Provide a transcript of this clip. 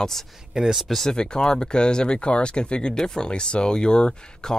In a specific car, because every car is configured differently. So your car